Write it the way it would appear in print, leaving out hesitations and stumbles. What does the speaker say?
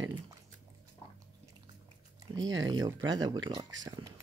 Leo, your brother would like some.